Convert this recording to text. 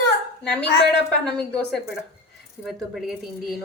ನಮಗೆ ಬೇಡಪ್ಪ, ನಮಗೆ ದೋಸೆ ಬೇಡ. ಇವತ್ತು ಬೆಳಿಗ್ಗೆ ತಿಂಡಿ ಏನು?